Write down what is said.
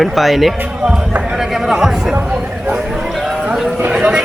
পাইনি।